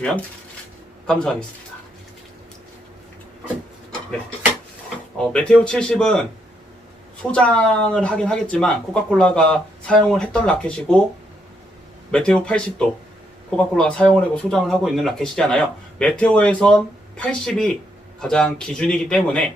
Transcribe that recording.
감사하겠습니다. 네. 메테오 70은 소장을 하긴 하겠지만 코카콜라가 사용을 했던 라켓이고 메테오 80도 코카콜라가 사용을 하고 소장을 하고 있는 라켓이잖아요. 메테오에선 80이 가장 기준이기 때문에.